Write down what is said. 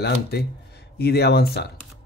Adelante y de avanzar.